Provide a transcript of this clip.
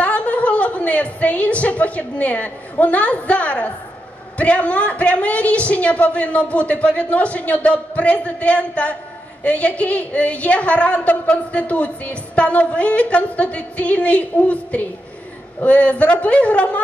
Саме головне, все інше похідне. У нас зараз пряме рішення повинно бути по відношенню до президента, який є гарантом Конституції. Встанови конституційний устрій. Зроби громаду.